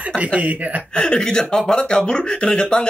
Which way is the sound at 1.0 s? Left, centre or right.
Centre.